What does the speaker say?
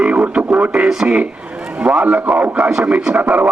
గుర్తు కోటేసి వాళ్లకు అవకాశం ఇచ్చిన తర్వాత.